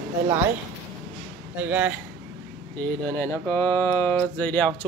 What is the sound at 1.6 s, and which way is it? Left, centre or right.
Speech, centre.